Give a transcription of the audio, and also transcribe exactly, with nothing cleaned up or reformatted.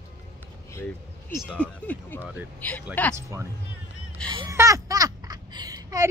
Babe, stop laughing about it like it's funny. How